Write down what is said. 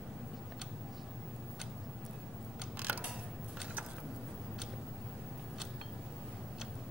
(no speech)